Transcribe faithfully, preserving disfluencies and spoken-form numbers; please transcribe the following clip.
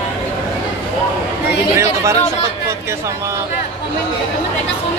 Real kemarin sempat podcast sama Komen, komen.